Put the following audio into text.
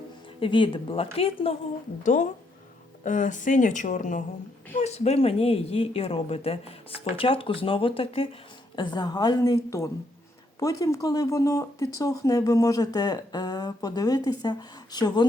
Від блакитного до синьо-чорного. Ось ви мені її і робите. Спочатку знову таки загальний тон. Потім, коли воно підсохне, ви можете подивитися, що воно.